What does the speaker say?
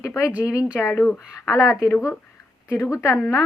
నీటిపై జీవించాడు. అలా తిరుగుతన్న.